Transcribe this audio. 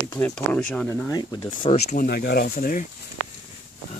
Eggplant Parmesan tonight with the first one I got off of there.